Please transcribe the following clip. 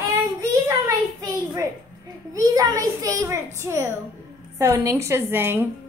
And these are my favorite. These are my favorite too. So Ningxia Zyng.